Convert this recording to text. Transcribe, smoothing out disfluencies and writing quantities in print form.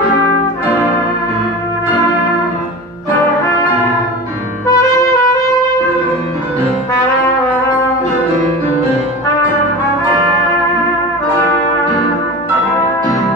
(no speech)